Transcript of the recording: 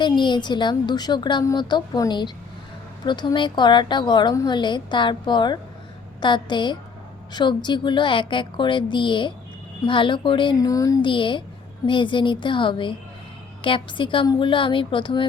নিয়েছিলাম 200 গ্রাম মতো পনির। প্রথমে কড়াটা গরম হলে তারপর তাতে সবজিগুলো এক এক করে দিয়ে ভালো করে নুন দিয়ে ভেজে নিতে হবে। ক্যাপসিকামগুলো আমি প্রথমে।